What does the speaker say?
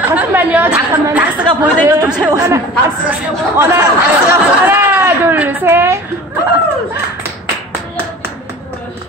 잠깐만요. 잠깐만요. 닥스가 보이니까 좀 세워. 하나, 둘, 셋.